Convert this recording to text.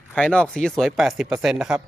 ภายนอกสีสวย 80%นะครับ